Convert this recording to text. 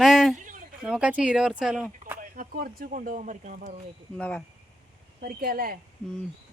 നമുക്കാ ചീര പറിച്ചാലോ? ആ കുറച്ച് കൊണ്ടുപോകാൻ പറിക്കണം പറവേക്ക്. എന്നാ വാ. പറിക്കാല്ലേ? ഉം.